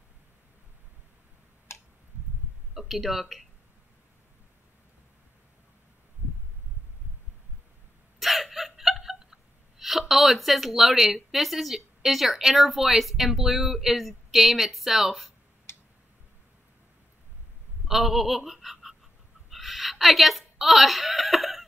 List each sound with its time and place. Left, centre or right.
2.7 s speech: centre
8.2 s gasp: centre
11.1 s speech: centre
15.7 s tick-tock: left
17.8 s a woman's voice: centre